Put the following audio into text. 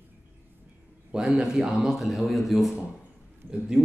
وأن في أعماق الهوية ضيوفها. الضيوف.